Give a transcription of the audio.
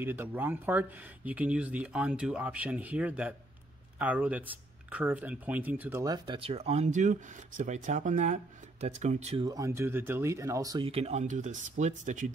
The wrong part, you can use the undo option here, that arrow that's curved and pointing to the left, that's your undo. So if I tap on that, that's going to undo the delete, and also you can undo the splits that you